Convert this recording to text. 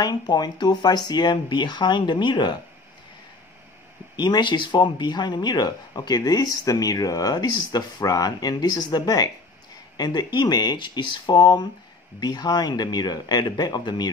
9.25 cm behind the mirror. Image is formed behind the mirror. Okay, this is the mirror, this is the front, and this is the back. And the image is formed behind the mirror, at the back of the mirror.